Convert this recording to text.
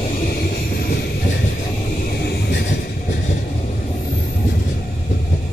(no speech)